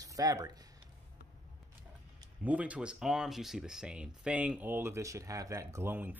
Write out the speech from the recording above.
Fabric. Moving to his arms, you see the same thing. All of this should have that glowing